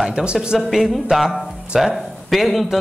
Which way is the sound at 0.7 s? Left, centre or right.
Centre.